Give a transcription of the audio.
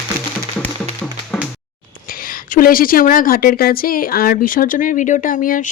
চলে এসেছি আমরা ঘাটের কাছে। আর বিসর্জনের ভিডিওটা আমি আর